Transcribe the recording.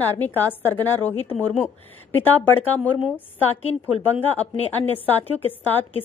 Army का सरगना रोहित मुर्मू, पिता बड़का मुर्मू, साकिन फुलबंगा अपने अन्य साथियों के साथ।